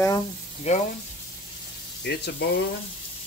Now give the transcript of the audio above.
Down, going. It's a boiling.